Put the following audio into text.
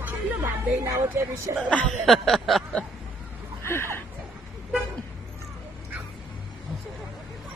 შეიძლება ამდენი ნაოჭების შესწავლება.